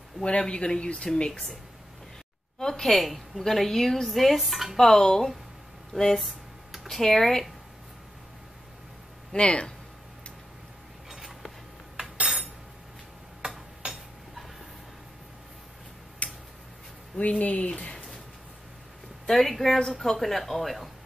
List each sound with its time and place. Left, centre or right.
0.2 s speech: left
2.6 s a woman's voice: centre
4.7 s speech: centre
6.1 s computer keyboard: centre
7.0 s speech: centre
9.3 s speech: left
11.1 s a sound: centre
16.2 s tick-tock: left
17.2 s speech: left
19.2 s a woman's voice: centre